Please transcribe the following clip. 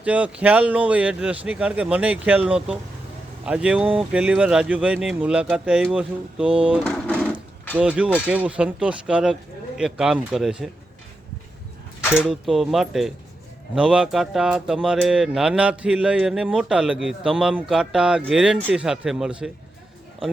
ખ્યાલ ન હોય એડ્રેસની, કારણ કે મને ખ્યાલ નહોતો. આજે હું પહેલી વાર રાજુભાઈની મુલાકાતે આવ્યો છું, તો જુઓ કેવું સંતોષકારક એ કામ કરે છે ખેડૂતો માટે. નવા કાંટા તમારે નાનાથી લઈ અને મોટા લગી તમામ કાંટા ગેરંટી સાથે મળશે. અને